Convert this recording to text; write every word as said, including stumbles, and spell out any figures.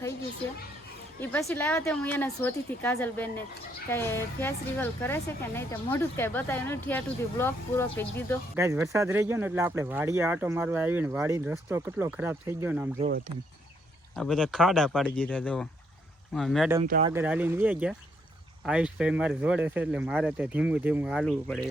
થઈ ગયું છે. એ પછી લાવ્યા તે હું એને જોતી હતી કાજલબેનને કઈ ફેસ રિવલ કરે છે કે નહીં, તે મોઢું જ કઈ બતાવ્યું નહીં. ઠેઠ સુધી બ્લોક પૂરો કરી દીધો. ગાઈઝ, વરસાદ રહી ગયો ને એટલે આપણે વાડીએ આટો મારવા આવીને વાડીનો રસ્તો કેટલો ખરાબ થઈ ગયો ને, આમ જોવો તમે, આ બધા ખાડા પાડી દીધા. જોવો, મેડમ તો આગળ હાલીને વી ગયા, આયુષભાઈ મારે જોડે છે એટલે મારે તે ધીમું ધીમું હાલવું પડે.